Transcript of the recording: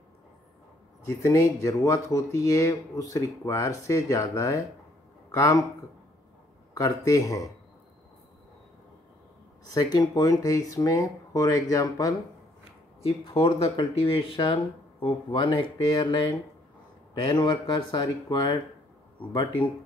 जितनी ज़रूरत होती है उस रिक्वायर से ज़्यादा काम करते हैं। सेकंड पॉइंट है इसमें, for example if for the cultivation of 1 hectare land 10 workers are required, but in